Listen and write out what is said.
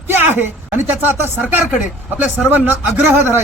आहे आणि त्याचा आता सरकारकडे आपल्या सर्वांना आग्रह धरायचा.